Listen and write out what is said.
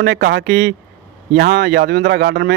उन्होंने कहा कि यहाँ यादविंद्रा गार्डन में